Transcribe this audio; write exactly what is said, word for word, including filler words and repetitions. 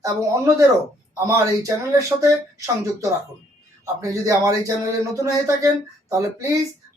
এবং অন্যদেরও আমার এই চ্যানেলের সাথে সংযুক্ত রাখুন। আপনি যদি আমার এই চ্যানেলে নতুন হয়ে থাকেন, তাহলে প্লিজ।